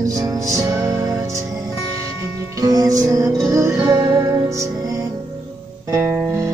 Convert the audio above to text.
Uncertain, and you can't stop the hurting.